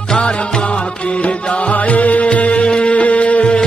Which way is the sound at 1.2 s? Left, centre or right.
Left.